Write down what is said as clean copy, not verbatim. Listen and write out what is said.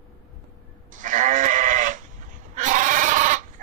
(no speech)